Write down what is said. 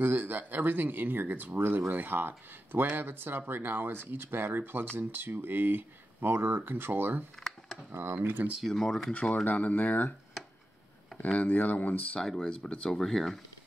Everything in here gets really, really hot. The way I have it set up right now is each battery plugs into a motor controller. You can see the motor controller down in there, and the other one's sideways, but it's over here.